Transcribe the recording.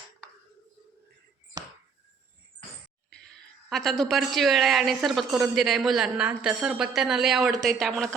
आता दुपारची वेळ आहे आणि सरबत करून दिलं आहे मुलांना. तर सरबत त्यांना लय आवडतंय, त्यामुळं.